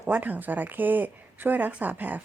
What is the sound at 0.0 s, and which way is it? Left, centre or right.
A woman's voice, right.